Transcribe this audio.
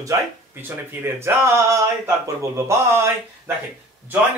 যাই, পিছনে ফিরে যাই, তারপর বলবো বাই। দেখেন, জয়েন।